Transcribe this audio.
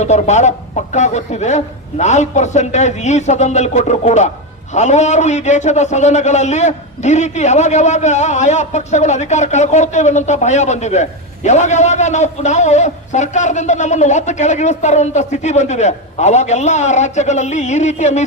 ಅವ್ರು ಬಹಳ ಪಕ್ಕಾ ಗೊತ್ತಿದೆ. 4% ಈ ಸದನದಲ್ಲಿ ಕೊಟ್ಟರು ಕೂಡ ಹಲವಾರು ಈ ದೇಶದ ಸದನಗಳಲ್ಲಿ ಈ ರೀತಿ ಯಾವಾಗ ಯಾವಾಗ ಆಯಾ ಪಕ್ಷಗಳು ಅಧಿಕಾರ ಕಳ್ಕೊಳ್ತೇವೆ ಅನ್ನೋಂತ ಭಯ ಬಂದಿದೆ. ಯಾವಾಗ ಯಾವಾಗ ನಾವು ಸರ್ಕಾರದಿಂದ ನಮ್ಮನ್ನು ಒತ್ತು ಕೆಳಗಿಳಿಸ್ತಾರೋ ಅಂತ ಸ್ಥಿತಿ ಬಂದಿದೆ. ಅವಾಗೆಲ್ಲ ಆ ರಾಜ್ಯಗಳಲ್ಲಿ ಈ ರೀತಿಯ.